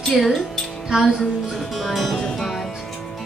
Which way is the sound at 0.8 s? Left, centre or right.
Centre.